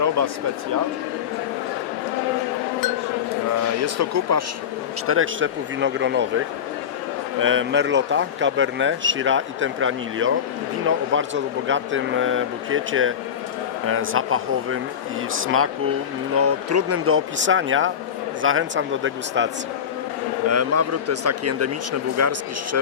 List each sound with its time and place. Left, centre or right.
3.8 s speech: right
5.0 s a man's voice: right
20.5 s a man's voice: right